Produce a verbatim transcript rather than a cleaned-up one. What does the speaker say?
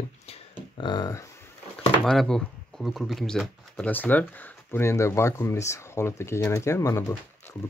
Mana bu kubik Rubikimizni bilasizlar. Buni endi vakuumli holatda kelgan ekan. Mana bu kubik.